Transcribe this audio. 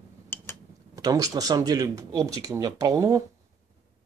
Потому что на самом деле оптики у меня полно.